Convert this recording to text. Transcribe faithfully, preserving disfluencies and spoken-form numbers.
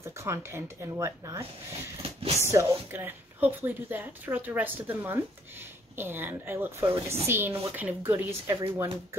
The content and whatnot. So I'm gonna hopefully do that throughout the rest of the month, and I look forward to seeing what kind of goodies everyone